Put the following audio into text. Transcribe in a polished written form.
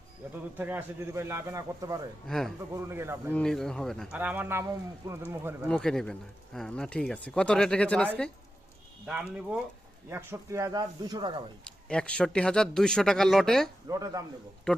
এত দূর থেকে আসে যদি ভাই লাভ না করতে পারে, তাহলে তো গরু নিয়ে লাভ নাই। হবে না। আর আমার নামও কোনোদিন মুখে নেবে না। মুখে নেবে না। হ্যাঁ, না ঠিক আছে। কত রেট রেখেছেন আজকে? দাম নিব 61,200 টাকা ভাই। 61,200 টাকা লটে। লটে দাম নেবো।